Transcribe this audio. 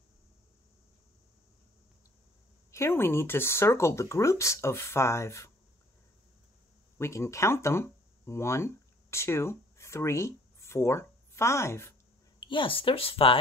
Here we need to circle the groups of 5. We can count them. 1, 2, 3, 4, 5. Yes, there's 5.